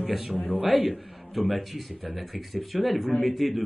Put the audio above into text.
De l'oreille. Tomatis est un être exceptionnel. Vous le mettez.